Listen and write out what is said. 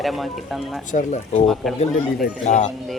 തന്ന ഉഷാറല്ലേ? പൊങ്കലിന്റെ ലീവായിരിക്കും.